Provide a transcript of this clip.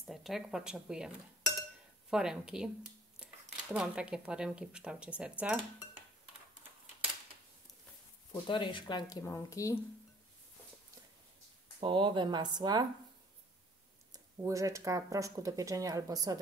Ciasteczek potrzebujemy foremki. Tu mam takie foremki w kształcie serca. Półtorej szklanki mąki, połowę masła, łyżeczka proszku do pieczenia albo sody.